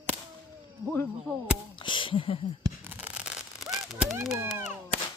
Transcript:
뭘 무서워. 우와.